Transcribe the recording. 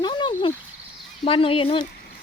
นู่นนู่น บอลหนูอยู่นู่น